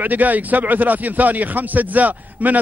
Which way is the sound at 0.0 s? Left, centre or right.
Right.